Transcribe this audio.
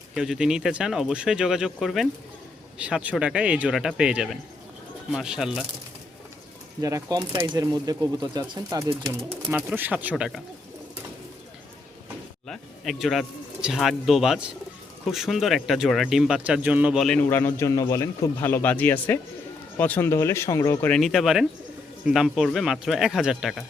কেউ যদি নিতে চান অবশ্যই যোগাযোগ করবেন। 700 টাকায় এই জোড়াটা পেয়ে যাবেন। মার্শাল্লাহ, যারা কম প্রাইসের মধ্যে কবুতর চাচ্ছেন তাদের জন্য মাত্র 700 টাকা। এক জোড়া ঝাঁক দোবাজ, খুব সুন্দর একটা জোড়া, ডিম বাচ্চার জন্য বলেন উড়ানোর জন্য বলেন, খুব ভালো বাজি আছে। পছন্দ হলে সংগ্রহ করে নিতে পারেন। দাম পড়বে মাত্র 1000 টাকা।